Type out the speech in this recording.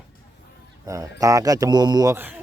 ตาก็จะมัวมัว